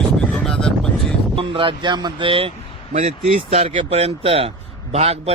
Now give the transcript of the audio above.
मे 2025. दोन राज्यामध्ये म्हणजे 30 तारखेपर्यंत भाग.